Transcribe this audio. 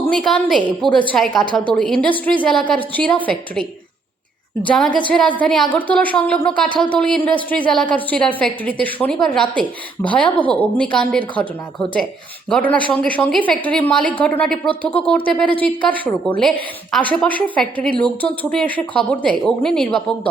অগ্নিকাণ্ডে পুড়ে ছাই কাঁঠালতলী ইন্ডাস্ট্রিজ এলাকার চিরা ফ্যাক্টরি। জানা গেছে, রাজধানী আগরতলা সংলগ্ন কাঁঠালতলী ইন্ডাস্ট্রিজ এলাকার চিরার ফ্যাক্টরিতে শনিবার রাতে ভয়াবহ অগ্নিকাণ্ডের ঘটনা ঘটে। ঘটনার সঙ্গে সঙ্গে ফ্যাক্টরির মালিক ঘটনাটি প্রত্যক্ষ করতে পেরে চিৎকার শুরু করলে আশেপাশের ফ্যাক্টরির লোকজন ছুটে এসে খবর দেয় অগ্নি নির্বাপক।